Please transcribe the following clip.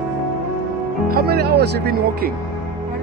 How many hours have you been walking?